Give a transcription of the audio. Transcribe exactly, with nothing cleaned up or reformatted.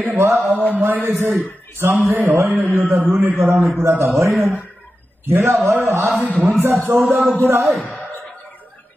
भयो। अब मैले चाहिँ सम्झेँ, होइन यो त रुने कराउने कुरा त होइन, खेला भयो, हारजित हुन्छ, चौधको कुरा है।